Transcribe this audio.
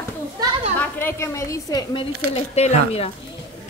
Va a creer que me dice la Estela, mira.